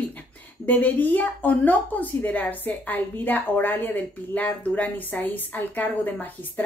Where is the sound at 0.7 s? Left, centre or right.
Left.